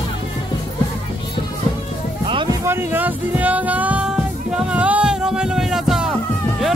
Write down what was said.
हामी पनि नाच्दिने हो गाइस, बिहामा है, रमाइलो भइरहेछ।